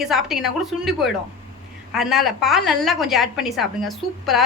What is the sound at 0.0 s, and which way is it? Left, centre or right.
Speech, centre.